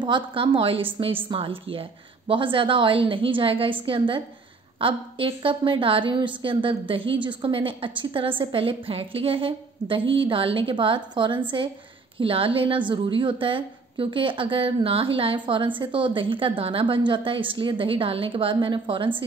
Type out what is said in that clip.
बहुत कम ऑयल इसमें इस्तेमाल किया है, बहुत ज़्यादा ऑयल नहीं जाएगा इसके अंदर। अब 1 कप मैं डाल रही हूँ इसके अंदर दही, जिसको मैंने अच्छी तरह से पहले फेंट लिया है। दही डालने के बाद फ़ौरन से हिला लेना ज़रूरी होता है, क्योंकि अगर ना हिलाएं फ़ौरन से तो दही का दाना बन जाता है। इसलिए दही डालने के बाद मैंने फ़ौरन से।